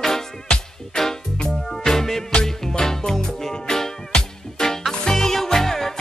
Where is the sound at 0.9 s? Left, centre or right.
Left.